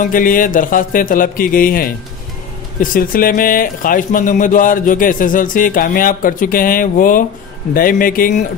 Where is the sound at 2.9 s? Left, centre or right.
Left.